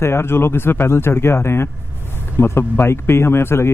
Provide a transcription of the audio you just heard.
है यार जो लोग इसमें पैदल चढ़ के आ रहे हैं, मतलब बाइक पे ही हमें ऐसे लगे।